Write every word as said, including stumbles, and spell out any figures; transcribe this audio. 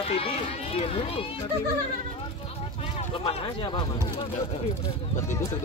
Tibi, lemah aja apa mah. Berarti.